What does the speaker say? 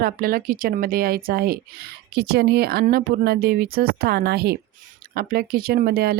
आपल्याला किचनमध्ये यायचं आहे. किचन हे अन्नपूर्णा देवीचं स्थान आहे. आपल्या किचनमध्ये आल्या.